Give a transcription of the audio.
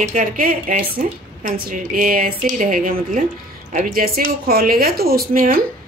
ये करके ऐसे ये ऐसे ही रहेगा, मतलब अभी जैसे वो खौलेगा तो उसमें हम।